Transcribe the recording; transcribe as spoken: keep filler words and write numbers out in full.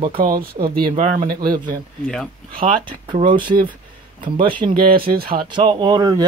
Because of the environment it lives in. Yeah. Hot, corrosive, combustion gases, hot salt water.